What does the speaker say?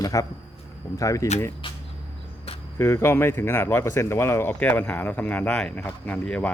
นะครับ ผมใช้วิธีนี้ คือก็ไม่ถึงขนาด 100%แต่ว่าเราเอาแก้ปัญหาเราทำงานได้นะครับ งาน DIY.